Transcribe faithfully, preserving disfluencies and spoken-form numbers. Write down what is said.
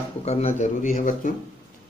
आपको करना जरूरी है बच्चों।